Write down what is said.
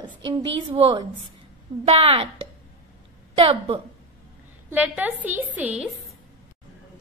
In these words, bat, tub. Letter C says.